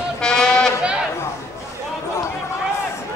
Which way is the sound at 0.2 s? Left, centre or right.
Centre.